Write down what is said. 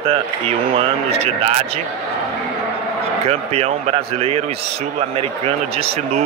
51 anos de idade, campeão brasileiro e sul-americano de sinuca.